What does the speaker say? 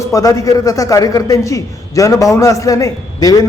पदाधिकारी तथा कार्यकर्त्यांची जनभावना असल्याने देवेंद्र.